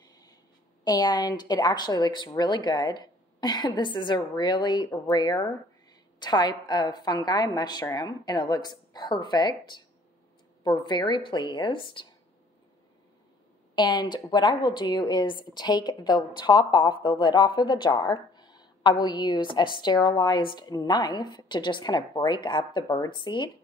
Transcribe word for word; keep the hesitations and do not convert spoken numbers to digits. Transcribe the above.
And it actually looks really good. This is a really rare type of fungi mushroom, and it looks perfect. We're very pleased. And what I will do is take the top off, the lid off of the jar. I will use a sterilized knife to just kind of break up the birdseed.